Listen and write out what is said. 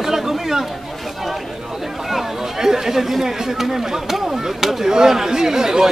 La comida. Este tiene mayor.